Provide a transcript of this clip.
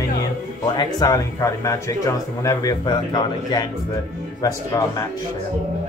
Minion or exiling a card in Magic, Jonathan will never be able to play that card again for the rest of our match here.